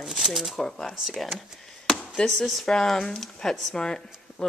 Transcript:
I'm chewing the Coroplast again. This is from PetSmart.